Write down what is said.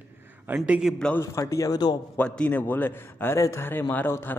Aunty की blouse फाटी जावे तो पति ने बोले, अरे थारे मारो थारा।